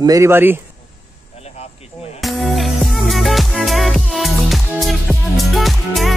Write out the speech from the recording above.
मेरी बारी। पहले हाफ खींचनी है।